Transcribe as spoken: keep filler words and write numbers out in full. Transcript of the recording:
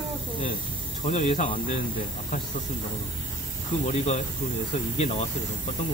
예, 전혀 예상 안 되는데 아카시 썼습니다. 그래서 그 머리가 그에서 이게 나왔어요. 그래서 깜짝.